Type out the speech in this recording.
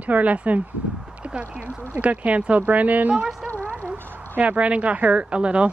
To our lesson. It got canceled. It got canceled. Brandon. But we're still riding. Yeah, Brandon got hurt a little.